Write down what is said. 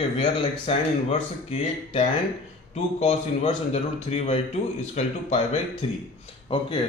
Where like sin inverse k tan 2 cos inverse under root 3 by 2 is equal to pi by 3. Okay,